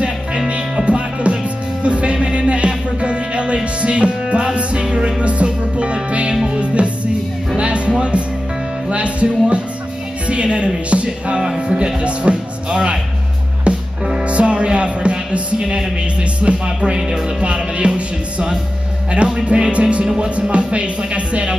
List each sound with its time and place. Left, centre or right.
0.7 s music: right
19.1 s music: centre
20.2 s speech: right